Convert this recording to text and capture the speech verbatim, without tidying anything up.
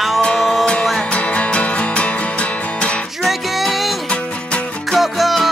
Drinking cocoa.